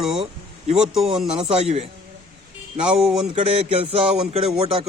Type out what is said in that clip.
ಇವತ್ತು ಒಂದು ನನಸಾಗಿವೆ. ನಾವು ಒಂದ್ ಕಡೆ ಕೆಲಸ, ಒಂದ್ ಕಡೆ ಓಟ್ ಹಾಕೋದು.